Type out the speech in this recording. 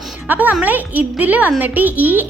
അപ്പോൾ നമ്മൾ ഇതിൽ വന്നിട്ട് ഈ